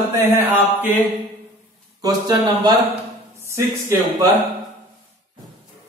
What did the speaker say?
चलते हैं आपके क्वेश्चन नंबर 6 के ऊपर।